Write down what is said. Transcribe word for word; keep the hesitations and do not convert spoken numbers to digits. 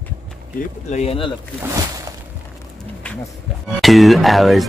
लय ना लगते. मस्त. Two hours.